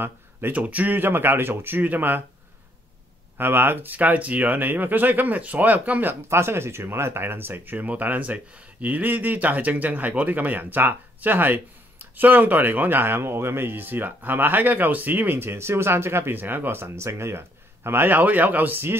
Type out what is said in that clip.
你做豬啫嘛，教你做豬啫嘛，係嘛？教你飼養你啫嘛。咁所以今日所有今日發生嘅事，全部都係抵撚死，全部抵撚死。而呢啲就係正正係嗰啲咁嘅人渣，即係相對嚟講又係我嘅咩意思啦？係咪？喺一嚿屎面前，蕭生即刻變成一個神聖一樣，係咪？有嚿屎。